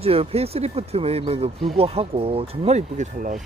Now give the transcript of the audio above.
페이스리프트임에도 불구하고 정말 이쁘게 잘 나왔어요.